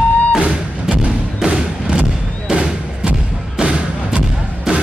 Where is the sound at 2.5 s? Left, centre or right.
Right.